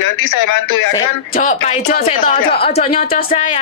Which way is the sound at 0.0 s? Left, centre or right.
Left.